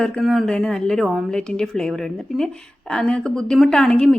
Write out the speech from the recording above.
ചേർക്കുന്നതുകൊണ്ട് തന്നെ നല്ലൊരു ഓംലെറ്റിന്റെ ഫ്ലേവർ വരുന്നത്. പിന്നെ നിങ്ങൾക്ക് ബുദ്ധിമുട്ടാണെങ്കിൽ.